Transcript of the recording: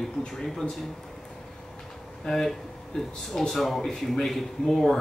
You put your implants in. It's also, if you make it more